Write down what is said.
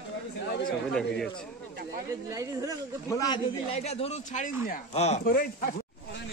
সবাই ভিড় আছে। যদি লাইটা ধরো ছাড়িস না, ধরেই থাক।